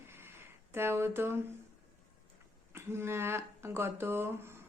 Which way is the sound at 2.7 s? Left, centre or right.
Right.